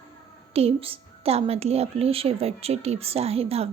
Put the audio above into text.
Tips. त्यामधली आपली शेवटची टिप्स आहे 10वी.